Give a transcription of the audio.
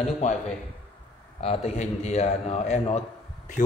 Nước ngoài về. Tình hình thì em nó thiếu.